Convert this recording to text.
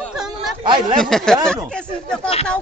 Cano, né? Aí leva o cano. Porque se eu cortar o